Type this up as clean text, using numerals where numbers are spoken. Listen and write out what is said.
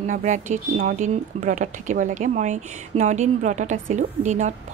নৱৰাত্ৰিত 9 দিন ব্ৰতত থাকিব লাগে। মই 9 দিন ব্ৰতত আছিলোঁ। দিনত।